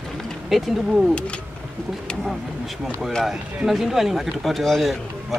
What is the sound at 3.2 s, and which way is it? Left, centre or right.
Speech, centre.